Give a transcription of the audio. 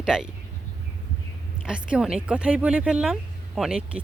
এটাই। আজকে অনেক কথাই বলে ফেললাম, অনেক।